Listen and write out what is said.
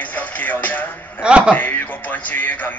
깨어난 내 일곱 번째의.